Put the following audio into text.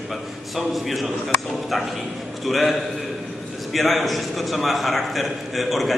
Są zwierzątka, są ptaki, które zbierają wszystko, co ma charakter organiczny.